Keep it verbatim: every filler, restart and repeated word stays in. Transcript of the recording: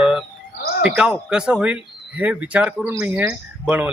टिकाऊ कसं होईल हे विचार करून मी हे बनवलं.